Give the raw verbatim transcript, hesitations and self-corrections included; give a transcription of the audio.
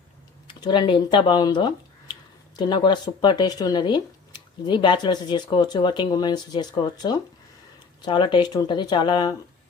చూడండి ఎంత బాగుందో, తిన్నా కూడా సూపర్ టేస్ట్ ఉన్నది. ఇది బ్యాచిలర్స్ చేసుకోవచ్చు, వర్కింగ్ ఉమెన్స్ చేసుకోవచ్చు. చాలా టేస్ట్ ఉంటుంది, చాలా.